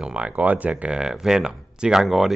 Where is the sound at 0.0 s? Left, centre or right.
Right.